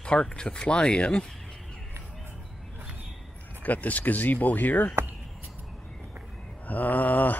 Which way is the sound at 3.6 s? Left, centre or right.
Left.